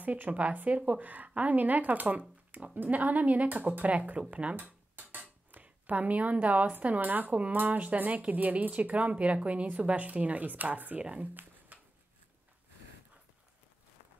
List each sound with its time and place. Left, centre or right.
0.0 s a woman's voice: right
4.6 s dishes: right
5.5 s a woman's voice: right
11.0 s speech: right
11.7 s a sound: right